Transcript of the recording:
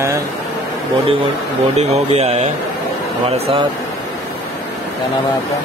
Boarding हो गया है हमारे साथ। क्या नाम है आपका?